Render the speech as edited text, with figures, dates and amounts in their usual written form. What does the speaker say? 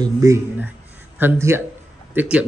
Bền bỉ này, thân thiện, tiết kiệm.